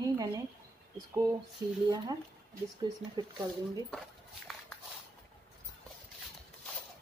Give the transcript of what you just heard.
मैंने इसको सी लिया है, इसको इसमें फिट कर देंगे।